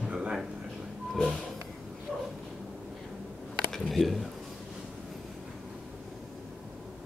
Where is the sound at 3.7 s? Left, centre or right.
Centre.